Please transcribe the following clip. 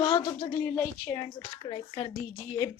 तब तक के लिए like share and subscribe कर दीजिए।